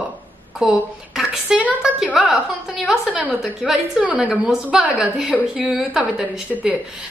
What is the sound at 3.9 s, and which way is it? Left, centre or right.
A woman's voice, centre.